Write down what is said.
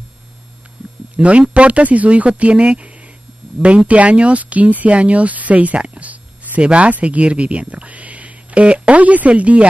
No importa si su hijo tiene 20 años, 15 años, 6 años, se va a seguir viviendo. Hoy es el día.